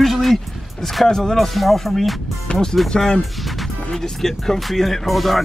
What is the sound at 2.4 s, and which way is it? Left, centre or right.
Speech, centre.